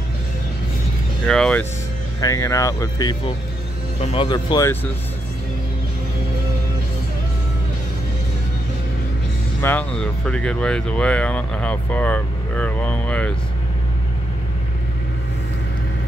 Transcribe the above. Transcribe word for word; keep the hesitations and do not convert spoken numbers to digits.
You're always hanging out with people from other places. Mountains are pretty good ways away. I don't know how far, but they're a long ways.